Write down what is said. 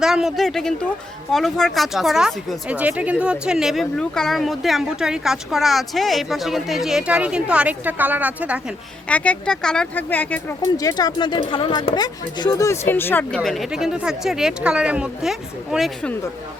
তার মধ্যে এটা কিন্তু অল ওভার কাজ করা। এই যে এটা কিন্তু হচ্ছে navy blue colour মধ্যে এমব্রয়ডারি কাজ করা আছে। এই পাশে কিন্তু এই যে এটারই কিন্তু আরেকটা কালার আছে। দেখেন এক একটা কালার থাকবে এক এক রকম, যেটা আপনাদের ভালো লাগবে শুধু স্ক্রিনশট দিবেন। এটা কিন্তু থাকছে রেড কালারের মধ্যে, অনেক সুন্দর।